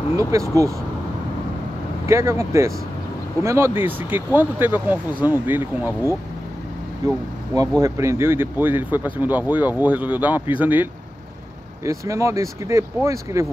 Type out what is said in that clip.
No pescoço. O que é que acontece? O menor disse que quando teve a confusão dele com o avô, que o avô repreendeu e depois ele foi para cima do avô e o avô resolveu dar uma pisa nele. Esse menor disse que depois que levou